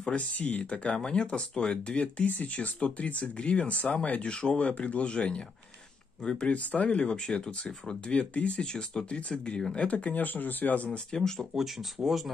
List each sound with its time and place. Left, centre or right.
0.1 s speech: left
2.2 s speech: left
10.9 s speech: centre
11.3 s speech: centre